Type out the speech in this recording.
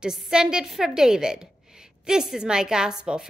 descended from David. This is my gospel.